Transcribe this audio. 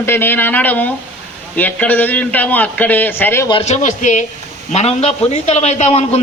అంటే నేను అనడము ఎక్కడ చదివింటామో అక్కడే. సరే, వర్షం వస్తే మనంగా పునీతులమవుతాం అనుకుందాం.